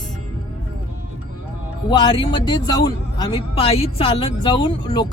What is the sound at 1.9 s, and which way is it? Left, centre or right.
Speech, centre.